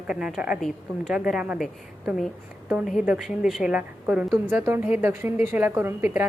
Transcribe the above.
करण्याच्या आधी तुमच्या घरामध्ये तुम्ही तोंड हे दक्षिण दिशेला करून, तुमचं तोंड हे दक्षिण दिशेला करून पितरांचं.